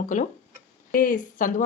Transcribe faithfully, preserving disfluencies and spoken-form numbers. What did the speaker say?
ముక్కలు. సందువా.